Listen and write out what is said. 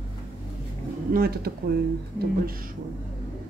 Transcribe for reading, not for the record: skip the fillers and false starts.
Но это такой, это большой.